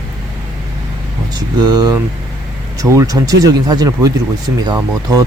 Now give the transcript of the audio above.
지금 저울 전체적인 사진을 보여드리고 있습니다. 뭐 더